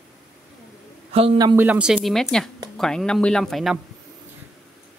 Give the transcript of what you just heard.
Hơn 55 cm nha, khoảng 55,5.